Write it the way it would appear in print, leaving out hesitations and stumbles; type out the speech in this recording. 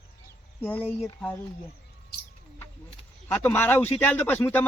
પેલા યાર ફારું યાર. હા, તો મારા ઉસી ચાલ તો પછી હું તમને.